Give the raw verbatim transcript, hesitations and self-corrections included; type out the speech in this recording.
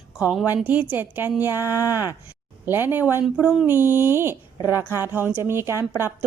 ของวันที่ เจ็ด กันยา และในวันพรุ่งนี้ ราคาทองจะมีการปรับตัว